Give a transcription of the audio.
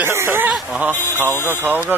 Aha, kavga kavga.